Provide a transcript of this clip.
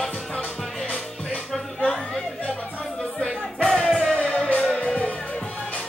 Hey!